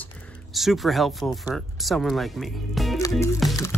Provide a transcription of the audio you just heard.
Super helpful for someone like me.